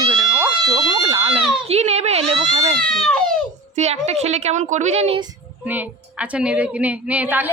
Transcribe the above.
ও চোখ মুখ লাল। কি নেবে? লেবু খাবে? তুই একটা খেলে কেমন করবি জানিস? নে, আচ্ছা নে দেখি, নে নে।